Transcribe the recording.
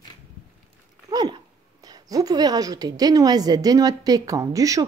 Voilà. Vous pouvez rajouter des noisettes, des noix de pécan, du chocolat.